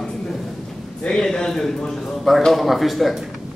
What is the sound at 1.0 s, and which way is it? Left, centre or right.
A man's voice, centre.